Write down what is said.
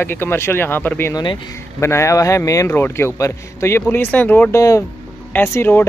कि कमर्शियल यहाँ पर भी इन्होंने बनाया हुआ है मेन रोड के ऊपर। तो ये police line road ऐसी रोड।